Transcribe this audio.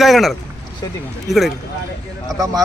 काय करणार? इकडे इकडे. आता.